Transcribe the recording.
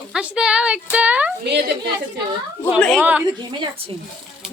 হাসি দাও একটা। মেয়ে দেখতে এসেছে ও। কিন্তু ঘেমে যাচ্ছে।